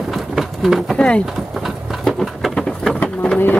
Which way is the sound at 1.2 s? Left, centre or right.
Centre.